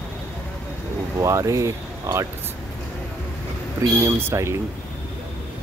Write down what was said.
Ware arts premium styling.